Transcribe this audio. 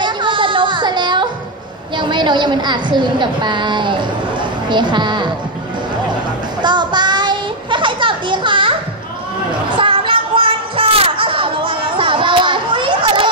คิดว่าจะนกซะแล้ว ยังไม่นกยังเป็นอาคืนกลับไปโอเคค่ะ ต่อไปให้ใครจับดีคะ สามรางวัลค่ะ เอาสามรางวัลแล้วเหรอ สามรางวัล อุ๊ยขอโท